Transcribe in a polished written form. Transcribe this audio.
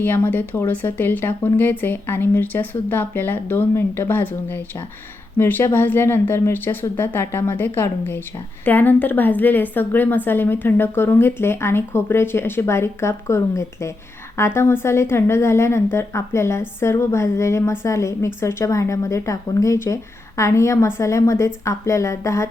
यामध्ये थोडंसं तेल टाकून घ्यायचे आणि मिरच्यासुद्धा आपल्याला 2 मिनटं भाजून घ्यायच्या. मिरच्या भाजल्यानंतर मिरच्यासुद्धा ताटामध्ये काढून घ्यायच्या. त्यानंतर भाजलेले सगळे मसाले मी थंड करून घेतले आणि खोबऱ्याचे असे बारीक काप करून घेतले. आता मसाले थंड झाल्यानंतर आपल्याला सर्व भाजलेले मसाले मिक्सरच्या भांड्यामध्ये टाकून घ्यायचे आणि या मसाल्यामध्येच आपल्याला 10